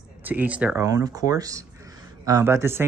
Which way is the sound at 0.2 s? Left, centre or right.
Centre.